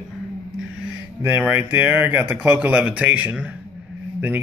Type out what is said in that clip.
Then right there, I got the Cloak of Levitation. Then you